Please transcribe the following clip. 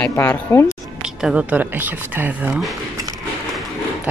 υπάρχουν. Κοίτα εδώ τώρα, έχει αυτά εδώ. Τα